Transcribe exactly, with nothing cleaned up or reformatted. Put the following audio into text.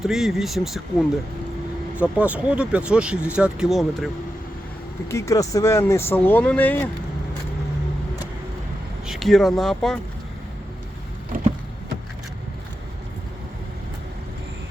три і вісім секунди. Запас ходу п'ятсот шістдесят кілометрів. Такий красивенний салон у неї. Шкіра напа.